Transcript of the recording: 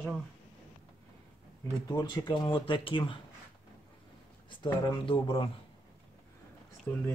Литольчиком вот таким старым добрым, 100 лет.